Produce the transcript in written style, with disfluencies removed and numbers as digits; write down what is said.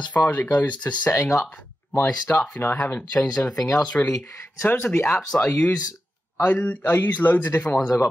As far as it goes to setting up my stuff, you know, I haven't changed anything else really. In terms of the apps that I use, I use loads of different ones. I've got